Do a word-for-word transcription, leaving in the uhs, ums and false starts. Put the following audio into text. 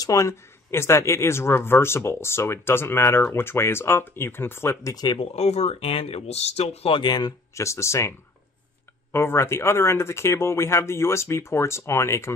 One is that it is reversible, so it doesn't matter which way is up, you can flip the cable over and it will still plug in just the same. Over at the other end of the cable, we have the U S B ports on a